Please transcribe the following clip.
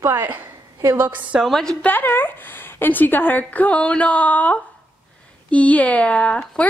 But it looks so much better. And she got her cone off. Yeah.